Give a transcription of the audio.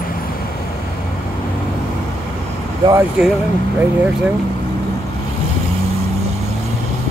Dodge dealing right here too.